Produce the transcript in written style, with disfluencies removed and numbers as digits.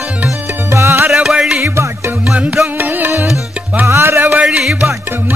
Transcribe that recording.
வார வழிபாட்டு மன்றம், வார வழிபாட்டு.